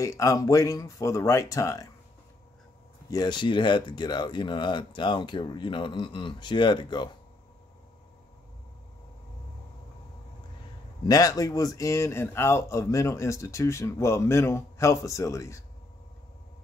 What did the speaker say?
I'm waiting for the right time. Yeah, she'd had to get out. You know, I don't care. You know, she had to go. Natalie was in and out of mental institution, well, mental health facilities.